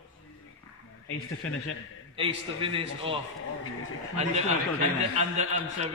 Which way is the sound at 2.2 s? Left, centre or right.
Centre.